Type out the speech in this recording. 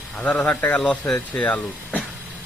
হাজার হাজার টাকা লস হয়েছে আলু।